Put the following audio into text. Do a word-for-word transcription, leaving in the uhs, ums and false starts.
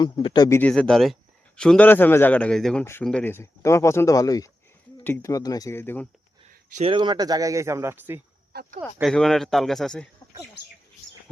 একটা ব্রিজের ধারে সুন্দর আছে আমার জায়গাটা গাইস, দেখুন সুন্দরই আছে। তোমার পছন্দ ভালোই, ঠিক মতন আছে গাইস। দেখুন সেরকম একটা জায়গায় গেছি আমরা আসছি গাইস। ওখানে একটা তাল গাছ আছে।